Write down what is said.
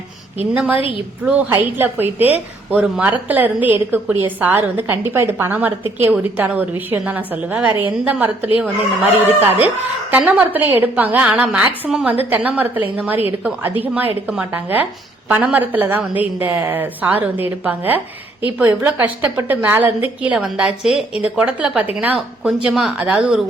இந்த மாதிரி இவ்வளோ ஹைட்ல போயிட்டு ஒரு மரத்துல இருந்து எடுக்கக்கூடிய சாறு வந்து கண்டிப்பா இது பனை மரத்துக்கே உரித்தான ஒரு விஷயம் தான் நான் சொல்லுவேன். வேற எந்த மரத்துலயும் வந்து இந்த மாதிரி இருக்காது. தென்னை மரத்துலயும் எடுப்பாங்க. ஆனா மேக்சிமம் வந்து தென்னை மரத்துல இந்த மாதிரி அதிகமா எடுக்க மாட்டாங்க. பனை மரத்துல தான் வந்து இந்த சாறு வந்து எடுப்பாங்க. இப்போ எவ்வளோ கஷ்டப்பட்டு மேல இருந்து கீழே வந்தாச்சு. இந்த குடத்துல பாத்தீங்கன்னா கொஞ்சமா, அதாவது ஒரு